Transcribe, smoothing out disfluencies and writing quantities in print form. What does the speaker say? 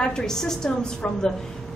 Factory systems, from the